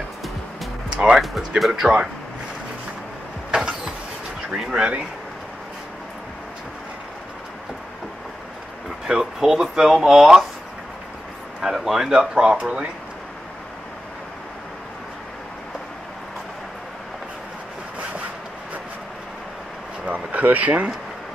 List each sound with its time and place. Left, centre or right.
1.1 s music: centre
1.6 s speech: centre
3.5 s vehicle: centre
4.5 s speech: centre
9.0 s speech: centre
11.6 s speech: centre
20.1 s a sound: right